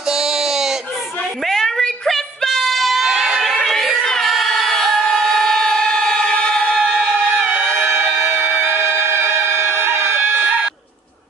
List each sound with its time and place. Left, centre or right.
0.1 s a sound: centre
1.5 s a sound: centre
3.4 s choir: centre
6.9 s music: centre
7.3 s music: right
9.1 s music: right